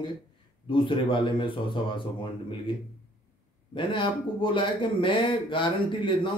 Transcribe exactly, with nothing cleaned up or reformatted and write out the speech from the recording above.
दूसरे वाले में सौ सवा सौ पॉइंट मिल गए। मैंने आपको बोला है कि मैं गारंटी लेता हूँ।